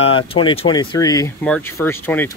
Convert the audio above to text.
2023, March 1st, 2023.